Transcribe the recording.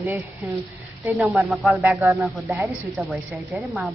त्यही नम्बरमा call back गर्न खोज्दाखेरि स्विच अफ भइसकेको थियो अरे।